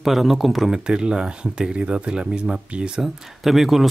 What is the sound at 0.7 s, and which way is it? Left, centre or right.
Speech, right.